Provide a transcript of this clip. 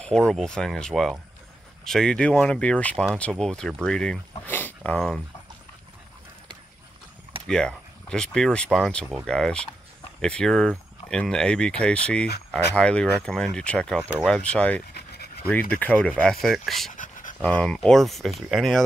Horrible thing as well. So you do want to be responsible with your breeding. Yeah, just be responsible, guys. If you're in the ABKC, I highly recommend you check out their website, read the code of ethics, or if any other